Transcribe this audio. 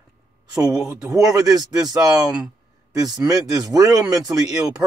So whoever this real mentally ill person.